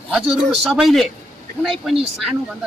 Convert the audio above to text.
हजुरहरू सबैले कुनै पनि सानोभन्दा।